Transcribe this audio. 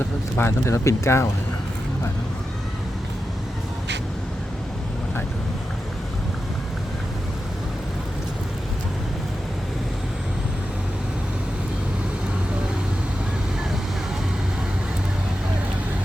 สะพานสมเด็จพระปิ่นเกล้านะ มาถ่ายตรงนี้